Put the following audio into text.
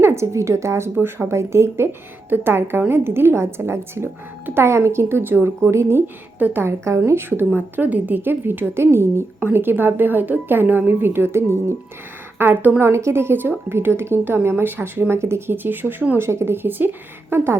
না যে ভিডিওতে আসবো সবাই দেখবে, তো তার কারণে দিদির লজ্জা লাগছিল। তো তাই আমি কিন্তু জোর করিনি, তো তার কারণে শুধুমাত্র দিদিকে ভিডিওতে নিইনি। অনেকে ভাববে হয়তো কেন আমি ভিডিওতে নিইনি। আর তোমরা অনেকে দেখেছো ভিডিওতে কিন্তু আমি আমার শাশুড়ি মাকে দেখিয়েছি, শ্বশুরমশাইকে দেখিয়েছি, কারণ।